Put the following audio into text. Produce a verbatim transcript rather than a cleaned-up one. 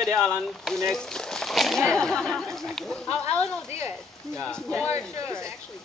Alan, you next. Oh, Ellen will do it. Yeah. For sure.